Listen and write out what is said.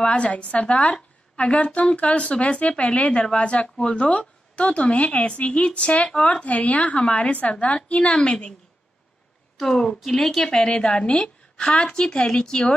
आवाज आई, सरदार, अगर तुम कल सुबह से पहले दरवाजा खोल दो तो तुम्हें ऐसी ही 6 और थैलियां हमारे सरदार इनाम में देंगे। तो किले के पहरेदार ने हाथ की थैली की ओर।